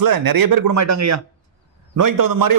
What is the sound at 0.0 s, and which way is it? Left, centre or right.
A man's voice, right.